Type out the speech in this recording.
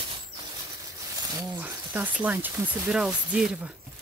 О, это Асланчик насобирал с дерева.